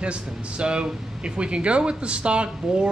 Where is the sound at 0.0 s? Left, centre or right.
Right.